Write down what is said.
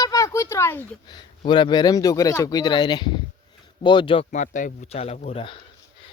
કૂતરો આવી ગયો. ભૂરા બે રમતું કરે છે કૂતરા એને. બહુ જોક મારતા હોય ચાલા ભૂરા.